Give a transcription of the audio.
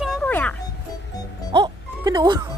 친구야. 어? 근데.